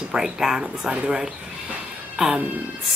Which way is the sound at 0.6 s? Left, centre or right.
Right.